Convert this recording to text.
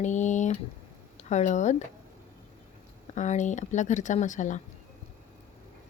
आणि हळद आणि आपला घरचा मसाला.